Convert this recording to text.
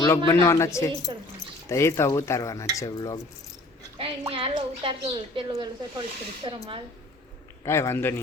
Vlog બનવાના જ છે, તો એ તો ઉતારવાના જ છે વ્લોગ. કઈ નહીં, હાલો ઉતારજો. પેલું વેલું છે, થોડી થોડી શરમ આવે. કાંઈ વાંધો નહીં.